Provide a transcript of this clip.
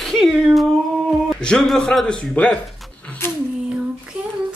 Je me khra dessus, bref.